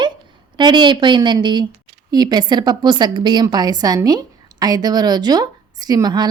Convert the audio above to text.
Ready అయిపోయిందండి. ఈ పెసరపప్పు సగ్గుబియ్యం పాయసాన్ని 5వ రోజు శ్రీ